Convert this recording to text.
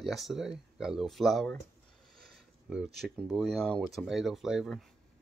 Yesterday, got a little flour, a little chicken bouillon with tomato flavor.